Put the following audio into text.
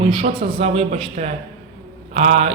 Ну і що це за, вибачте, а